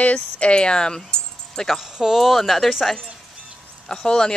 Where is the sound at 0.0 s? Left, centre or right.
Left.